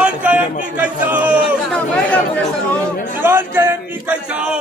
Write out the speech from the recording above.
का एमपी कैसा हो? सिवान का एमपी कैसा हो?